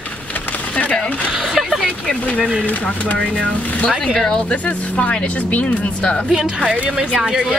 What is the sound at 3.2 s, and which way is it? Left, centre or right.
Speech, centre.